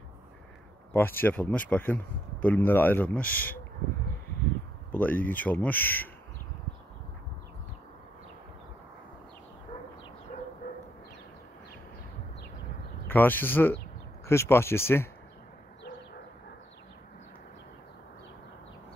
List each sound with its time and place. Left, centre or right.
0.9 s speech: centre
4.9 s speech: centre
10.3 s dog: left
13.0 s speech: centre